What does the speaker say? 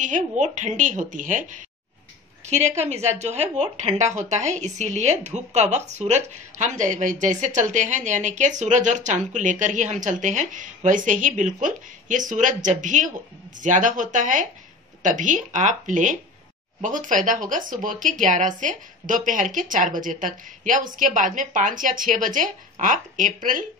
है वो ठंडी होती है। खीरे का मिजाज जो है वो ठंडा होता है, इसीलिए धूप का वक्त सूरज हम जैसे चलते हैं, यानी कि सूरज और चांद को लेकर ही हम चलते हैं, वैसे ही बिल्कुल ये सूरज जब भी ज़्यादा होता है तभी आप लें, बहुत फ़ायदा होगा। सुबह के 11 से दोपहर के 4 बजे तक, या उसके बाद में 5 या 6 बजे आप अप्रैल।